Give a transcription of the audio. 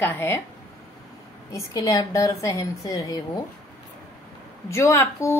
का है, इसके लिए आप डर सहम से रहे हो। जो आपको।